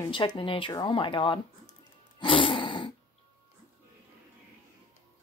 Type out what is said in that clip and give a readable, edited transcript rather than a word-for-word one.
Check the nature. Oh my god.